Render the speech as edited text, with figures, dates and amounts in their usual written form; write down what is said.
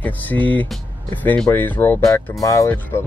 You can see if anybody's rolled back the mileage, the